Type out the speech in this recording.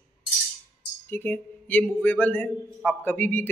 ठीक है, ये मूवेबल है, आप कभी भी।